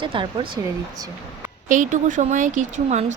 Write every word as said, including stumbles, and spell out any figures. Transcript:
তারপর ছেড়ে দিচ্ছে। এইটুকু সময়ে কিছু মানুষ।